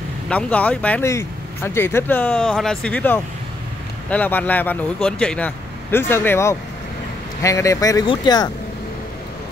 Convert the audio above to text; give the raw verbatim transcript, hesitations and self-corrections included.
Đóng gói bán đi. Anh chị thích uh, Honda Civic không? Đây là bàn là bàn ủi của anh chị nè. Nước sơn đẹp không? Hàng là đẹp very good nha.